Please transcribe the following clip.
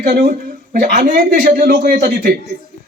ठिकाणी म्हणजे अनेक देशातले लोक येतात इथे.